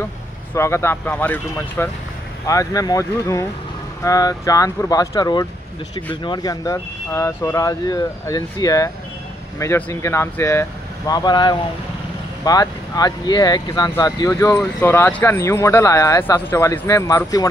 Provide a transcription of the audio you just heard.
स्वागत है आपका हमारे यूट्यूब मंच पर। आज मैं मौजूद हूँ चांदपुर बास्टा रोड, डिस्ट्रिक्ट बिजनौर के अंदर स्वराज एजेंसी है, मेजर सिंह के नाम से है, वहाँ पर आया हुआ हूँ। बात आज ये है किसान साथियों, जो स्वराज का न्यू मॉडल आया है 744 में, मारुति मॉडल।